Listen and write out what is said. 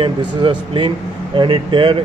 And this is a spleen, and it tear.